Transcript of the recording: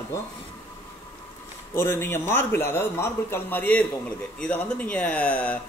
இருக்கும். ஒரு நீங்கள் மார்பிள், அதாவது மார்பிள் கல் மாதிரியே இருக்கும் உங்களுக்கு. இதை வந்து நீங்கள்